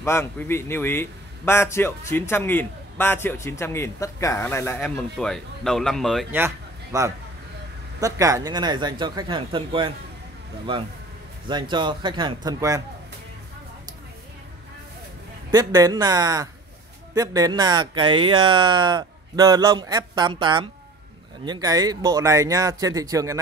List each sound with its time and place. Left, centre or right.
0.0 s a man's voice: centre; by 9.9 s right
11.4 s speech: centre
15.5 s speech: centre